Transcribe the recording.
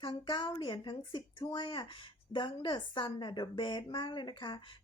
ทั้ง 9 เหรียญทั้ง 10 ถ้วยอ่ะทั้ง The Sun อ่ะ The best มากเลยนะคะ